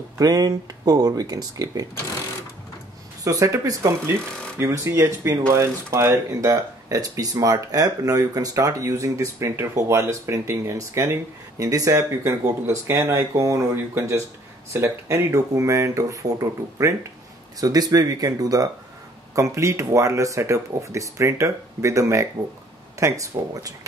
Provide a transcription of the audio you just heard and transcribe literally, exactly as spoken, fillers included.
Print, or we can skip it. So setup is complete. You will see H P Envy Inspire in the H P Smart app. Now you can start using this printer for wireless printing and scanning. In this app you can go to the scan icon, or you can just select any document or photo to print. So this way we can do the complete wireless setup of this printer with the MacBook. Thanks for watching.